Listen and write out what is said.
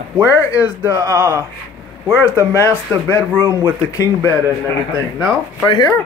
Where is the master bedroom with the king bed and everything? No? Right here?